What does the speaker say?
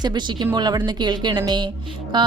അപേക്ഷിക്കുമ്പോൾ അവിടുന്ന് കേൾക്കണമേ.